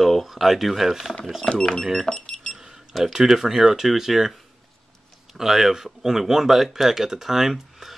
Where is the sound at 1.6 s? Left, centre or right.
Centre.